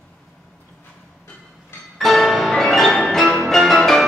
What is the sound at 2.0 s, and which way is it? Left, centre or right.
Music, centre.